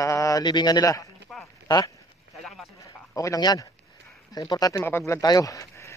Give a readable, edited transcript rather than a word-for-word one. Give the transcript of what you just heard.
Libingan nila. Ha? Okay lang yan. Sa importante makapag-vlog tayo.